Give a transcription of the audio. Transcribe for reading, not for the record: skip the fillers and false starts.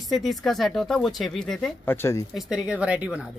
से 30 का सेट होता है, वो 6 पीस देते हैं। अच्छा जी। इस तरीके की वैरायटी बना।